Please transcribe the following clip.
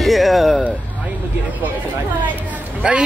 Yeah. I ain't getting fucked tonight.